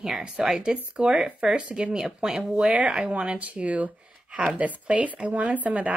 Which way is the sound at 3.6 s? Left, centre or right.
Right.